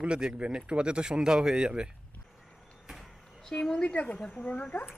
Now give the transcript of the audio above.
গুলো দেখবেন, একটু বাদে তো সন্ধ্যাও হয়ে যাবে। সেই মন্দিরটা কোথায়, পুরোনোটা?